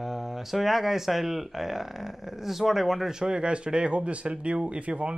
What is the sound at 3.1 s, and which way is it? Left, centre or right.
Speech, right.